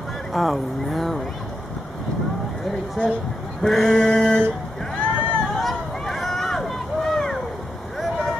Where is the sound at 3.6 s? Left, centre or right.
Centre.